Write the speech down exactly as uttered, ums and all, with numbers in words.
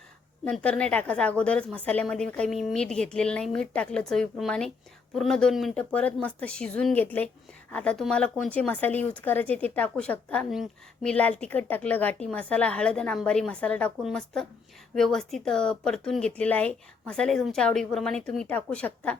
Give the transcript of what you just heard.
नंतर नाही टाकायचा, अगोदरच मसाल्यामध्ये काही मी मीठ घेतलेलं नाही. मीठ टाकलं चवीप्रमाणे. पूर्ण दोन मिनटं परत मस्त शिजून घेतले. आता तुम्हाला कोणचे मसाले यूज करायचे ते टाकू शकता. मी लाल तिखट टाकलं, घाटी मसाला, हळद आणि अंबारी मसाला टाकून मस्त व्यवस्थित परतून घेतलेला आहे. मसाले तुमच्या आवडीप्रमाणे तुम्ही टाकू शकता.